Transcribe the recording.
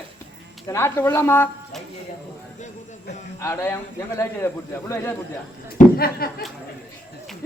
இந்த நாட்டில் உள்ளாமா? அட, எங்க லைட் ஏரியா போட்டியா? உள்ள ஏரியா போட்டியா?